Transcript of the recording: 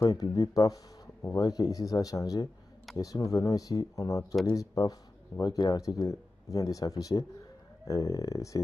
On publie, paf, on voit que ici ça a changé. Et si nous venons ici, on actualise, paf, on voit que l'article vient de s'afficher. C'est